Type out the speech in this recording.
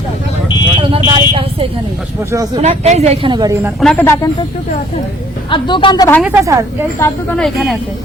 ওনার বাড়িটা হচ্ছে এখানে, ওনার এই যে এখানে বাড়ি ওনার, ওনাকে ডাকেন তো একটু, কেউ আছেন? আর দোকানটা ভাঙেছে স্যার, এই তার দোকানও এখানে আছে।